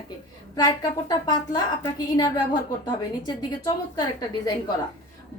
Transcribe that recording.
Pride কাপড়টা পাতলা, আপনাকে ইনার ব্যবহার করতে হবে। নিচের দিকে চমৎকার একটা ডিজাইন করা।